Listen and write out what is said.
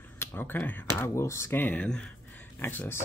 Okay, I will scan. Actually, let's